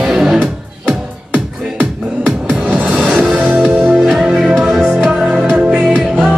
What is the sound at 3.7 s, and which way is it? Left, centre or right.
Music, right.